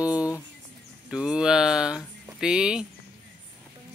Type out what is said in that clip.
2, 3.